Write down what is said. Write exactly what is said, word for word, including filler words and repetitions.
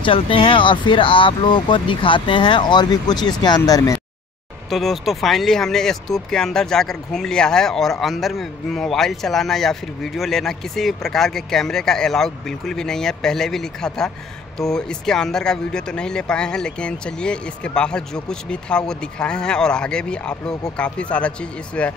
चलते हैं और फिर आप लोगों को दिखाते हैं और भी कुछ इसके अंदर में। तो दोस्तों फाइनली हमने इस स्तूप के अंदर जाकर घूम लिया है और अंदर में मोबाइल चलाना या फिर वीडियो लेना किसी भी प्रकार के कैमरे का अलाउ बिल्कुल भी नहीं है, पहले भी लिखा था। तो इसके अंदर का वीडियो तो नहीं ले पाए हैं, लेकिन चलिए इसके बाहर जो कुछ भी था वो दिखाए हैं और आगे भी आप लोगों को काफ़ी सारा चीज़ इस।